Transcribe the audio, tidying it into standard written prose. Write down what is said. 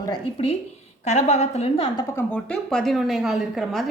இப்படி கரபாகத்துலேருந்து அந்த பக்கம் போட்டு 11.25 இருக்கிற மாதிரி.